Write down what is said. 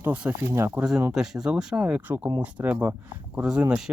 То все фігня. Корзину теж я залишаю, якщо комусь треба. Корзина ще.